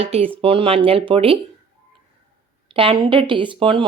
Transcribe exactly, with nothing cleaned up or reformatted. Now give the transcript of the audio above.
Teaspoon മഞ്ഞൾപ്പൊടി, രണ്ട് teaspoon.